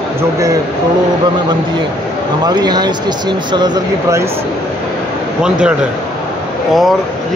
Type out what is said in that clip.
जो कि करोड़ों रुपए में बनती है। हमारी यहाँ इसकी स्टीम स्टरलाइज़र की प्राइस 1/3 है और।